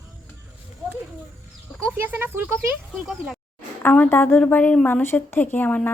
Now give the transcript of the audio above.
Coffee আছে না, ফুলকপি, ফুলকপি লাগে। আমার দাদুর বাড়ির মানুষের থেকে আমার।